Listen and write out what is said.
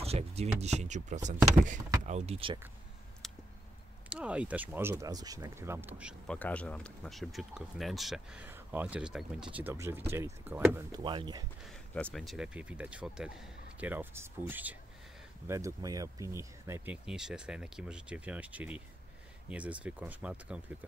Jak w 90% tych Audiczek. No i też może od razu się nagrywam, to już pokażę wam tak na szybciutko wnętrze, chociaż i tak będziecie dobrze widzieli, tylko ewentualnie teraz będzie lepiej widać fotel kierowcy. Spójrzcie. Według mojej opinii najpiękniejszy S-Line, jaki możecie wziąć, czyli nie ze zwykłą szmatką, tylko